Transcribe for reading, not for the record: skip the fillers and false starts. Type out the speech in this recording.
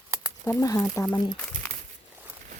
พัดมาหาตามอันนี้